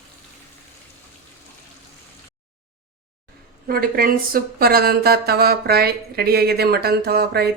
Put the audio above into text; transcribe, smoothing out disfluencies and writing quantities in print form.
ನೋಡಿ friends, super ಆದಂಥ ತವಾ fry ರೆಡಿಯಾಗಿದೆ, ಮಟನ್ ತವಾ ಫ್ರೈ.